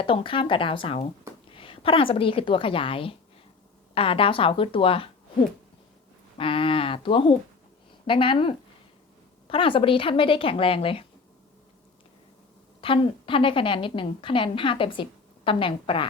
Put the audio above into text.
ตรงข้ามกับดาวเสาร์ พระฤหัสบดีคือตัวขยาย ดาวเสาร์คือตัวหุบ ตัวหุบ ดังนั้น พระฤหัสบดีท่านไม่ได้แข็งแรงเลย ท่านได้คะแนนนิดนึงคะแนน5 เต็ม 10ตำแหน่งประ